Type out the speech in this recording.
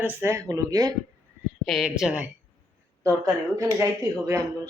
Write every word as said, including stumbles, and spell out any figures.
আছে হলো গিয়ে এক জায়গায় দরকারে, ওইখানে যাইতেই হবে। আমি।